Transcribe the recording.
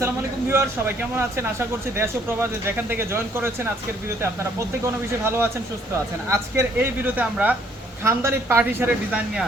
আসসালামু আলাইকুম ভিউয়ার, সবাই কেমন আছেন? আশা করছি দেশ ও প্রবাসে যেখান থেকে জয়েন করেছেন আজকের ভিডিওতে আপনারা প্রত্যেকে অনেক বেশি ভালো আছেন, সুস্থ আছেন। আজকের এই ভিডিওতে আমরা খানদানি পার্টি শাড়ির ডিজাইন নিয়ে।